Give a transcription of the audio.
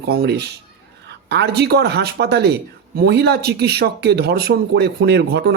কংগ্রেস। আরজিকর হাসপাতালে মহিলা চিকিৎসককে ধর্ষণ করে খুনের ঘটনা।